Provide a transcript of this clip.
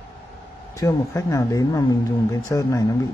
Chưa một khách nào đến mà mình dùng cái sơn này nó bị.